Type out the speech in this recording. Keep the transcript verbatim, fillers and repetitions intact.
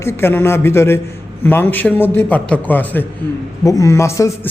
কেননা ভিতরে মাংসের মধ্যেই পার্থক্য আছে, মাসেলস।